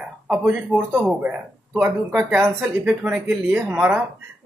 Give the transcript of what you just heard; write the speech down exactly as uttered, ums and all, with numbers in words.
Opposite force तो हो गया, तो अभी उनका कैंसिल इफेक्ट होने के लिए हमारा।